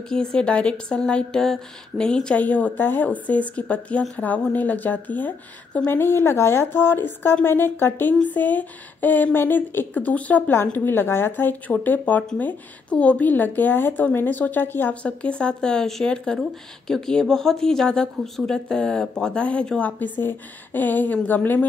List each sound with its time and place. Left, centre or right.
0.1 s speech: centre; by 9.8 s left
9.9 s speech: left
15.0 s speech: centre
20.0 s speech: left